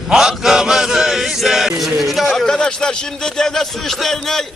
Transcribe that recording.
Hakkımızı isteriz. Arkadaşlar, şimdi devlet su işlerine.